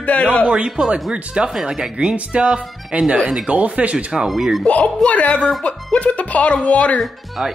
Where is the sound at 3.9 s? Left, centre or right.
Centre.